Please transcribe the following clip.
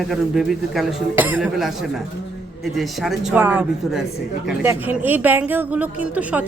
কারণ বেবিদের collection available আসে না। এই যে 6.5 আনার ভিতরে আছে এই কালেকশন। দেখেন, এই ব্যাঙ্গেলগুলো কিন্তু।